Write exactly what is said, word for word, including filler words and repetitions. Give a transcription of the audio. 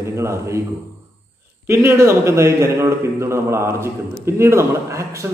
ജനങ്ങളെ അറിയിക്കും. പിന്നീട് നമുക്ക് എന്തായി, ജനങ്ങളുടെ പിന്തുണ നമ്മൾ ആർജിക്കുന്നത്. പിന്നീട് നമ്മൾ ആക്ഷൻ.